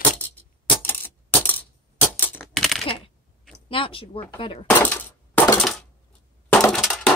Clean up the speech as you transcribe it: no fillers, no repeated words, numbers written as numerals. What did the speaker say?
Okay, now it should work better.